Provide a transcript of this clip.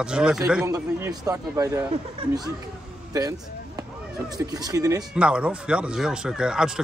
Dat is een leuk idee. Zeker omdat we hier starten bij de muziektent. Dat is ook een stukje geschiedenis. Nou en of, ja, dat is een heel stuk, oud stuk.